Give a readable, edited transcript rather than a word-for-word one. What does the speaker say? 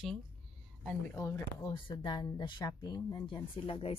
And we also done the shopping. Nandyan sila, guys.